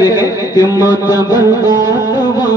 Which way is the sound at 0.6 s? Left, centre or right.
Centre.